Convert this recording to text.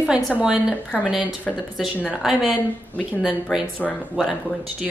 Find someone permanent for the position that I'm in, we can then brainstorm what I'm going to do.